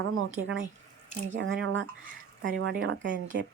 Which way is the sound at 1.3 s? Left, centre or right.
Right.